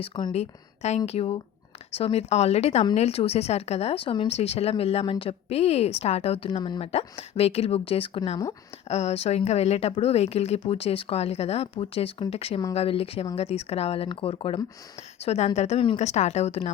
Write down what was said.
చేసుకోండి. Thank you. So మీరు already thumbnail చూసేశారు కదా. సో మేము శ్రీశైలం వెళ్దామని చెప్పి స్టార్ట్ అవుతున్నాం అనమాట. వెహికల్ బుక్ చేసుకున్నాము. సో ఇంకా వెళ్ళేటప్పుడు వెహికల్కి పూజ చేసుకోవాలి కదా. పూజ చేసుకుంటే క్షేమంగా వెళ్ళి క్షేమంగా తీసుకురావాలని కోరుకోవడం. సో దాని తర్వాత మేము ఇంకా స్టార్ట్ అవుతున్నాము.